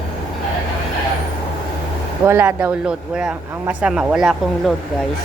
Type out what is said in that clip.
Wala daw load. Wala, ang masama, wala akong load, guys.